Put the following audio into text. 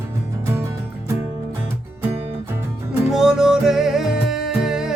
মনরে।